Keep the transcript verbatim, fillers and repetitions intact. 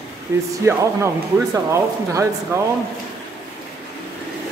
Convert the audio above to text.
Ist hier auch noch ein größerer Aufenthaltsraum.